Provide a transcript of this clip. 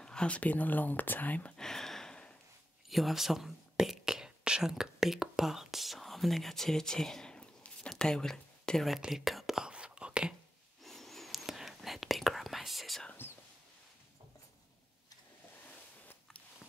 Has been a long time. You have some big chunk, big parts of negativity that I will directly cut off, okay? Let me grab my scissors.